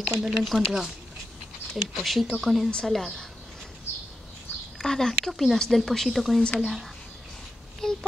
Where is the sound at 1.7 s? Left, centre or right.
Centre.